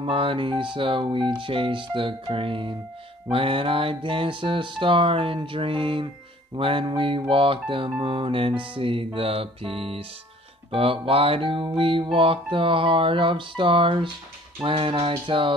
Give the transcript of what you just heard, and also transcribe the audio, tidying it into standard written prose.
Money, so we chase the cream. When I dance a star and dream, when we walk the moon and see the peace. But why do we walk the heart of stars? When I tell